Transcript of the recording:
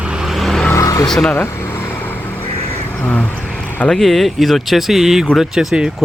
చూస్తున్నారా? అలాగే ఇది వచ్చేసి ఈ గుడి వచ్చేసి.